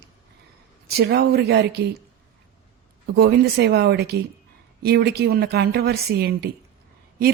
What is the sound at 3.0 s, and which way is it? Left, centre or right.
A woman's voice, right.